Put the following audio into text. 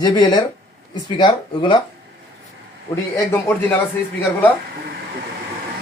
JBL এর speaker ওইগুলা, ওটি একদম অরিজিনাল আছে স্পিকারগুলা।